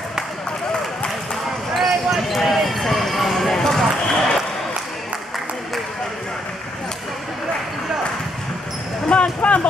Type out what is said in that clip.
Come on, come on,